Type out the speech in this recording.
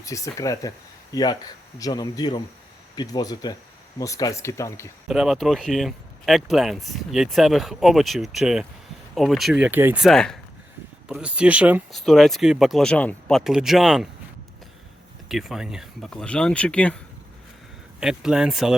Ці секрети, як Джоном Діром підвозити москальські танки. Треба трохи eggplants, яйцевих овочів чи овочів як яйце. Простіше з турецької баклажан, патлиджан. Такі файні баклажанчики. Eggplants, але